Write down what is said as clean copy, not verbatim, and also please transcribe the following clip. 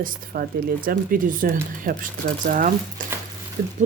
İstifadə eləyəcəm. Bir üzün yapışdıracağam. Bu